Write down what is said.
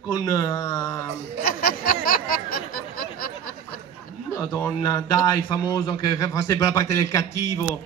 Con Madonna, dai, famoso, che fa sempre la parte del cattivo.